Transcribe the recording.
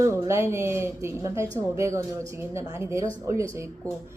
온라인에 28,500원으로 지금 옛날 많이 내려서 올려져 있고.